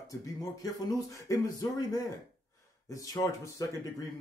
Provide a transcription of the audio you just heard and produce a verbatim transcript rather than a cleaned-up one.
To be more careful news, a Missouri man is charged with second degree.